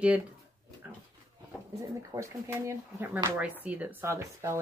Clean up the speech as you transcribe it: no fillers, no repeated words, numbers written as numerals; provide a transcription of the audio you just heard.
Did, oh, is it in the Course Companion? I can't remember where I saw the spelling.